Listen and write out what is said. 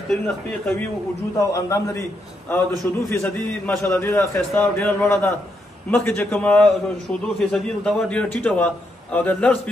بهترینه خپې، قوي وجود او اندام لري او د شودو فیصدي ماشاءالله ډېره ښایسته او ډېره لوړه ده. مخکې چې کومه شودو فیصدي دلته وه، ډېره ټیټه وه او د لرز.